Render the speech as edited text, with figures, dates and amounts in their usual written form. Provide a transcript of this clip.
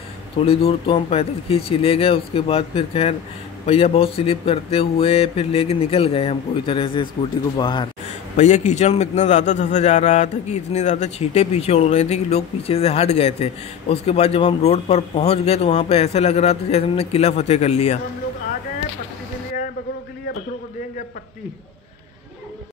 थोड़ी दूर तो हम पैदल खींच ले गए, उसके बाद फिर खैर पहिया बहुत स्लिप करते हुए फिर लेके निकल गए हम कोई तरह से स्कूटी को बाहर। पहिया कीचड़ में इतना ज़्यादा धंसा जा रहा था कि इतनी ज़्यादा छींटे पीछे उड़ रहे थे कि लोग पीछे से हट गए थे। उसके बाद जब हम रोड पर पहुंच गए तो वहाँ पे ऐसा लग रहा था जैसे हमने किला फतेह कर लिया। हम लोग आ गए हैं, पत्ती भी ले आए बकरों के लिए, बकरों को देंगे पत्ती।